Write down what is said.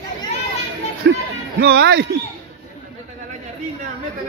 No hay.